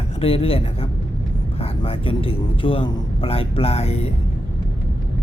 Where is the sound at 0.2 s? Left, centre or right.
Left.